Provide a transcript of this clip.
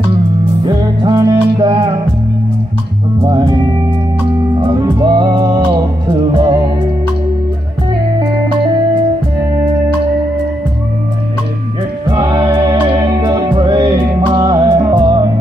You're turning down the flame of love too long. And if you're trying to break my heart,